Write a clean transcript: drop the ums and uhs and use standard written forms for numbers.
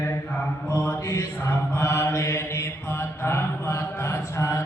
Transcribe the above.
Sambodhisambhāre nibbattaṃ vata jāti.